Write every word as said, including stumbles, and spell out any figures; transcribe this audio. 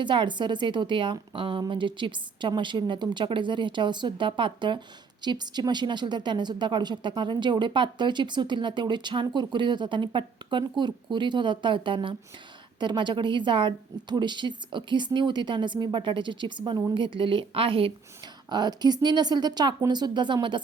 जाडसरच येत होते या म्हणजे चिप्सच्या मशीननं. तुमच्याकडे जर ह्याच्यावरसुद्धा पातळ चिप्सची मशीन असेल तर त्यानेसुद्धा काढू शकता, कारण जेवढे पातळ चिप्स होतील ना तेवढे छान कुरकुरीत होतात आणि पटकन कुरकुरीत होतात तळताना. तर माझ्याकडे ही जाड थोडीशीच खिसणी होती, त्यानंच मी बटाट्याचे चिप्स बनवून घेतलेले आहेत. खिसणी नसेल तर चाकूनसुद्धा जमत.